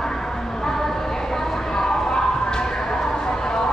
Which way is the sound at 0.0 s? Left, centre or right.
Centre.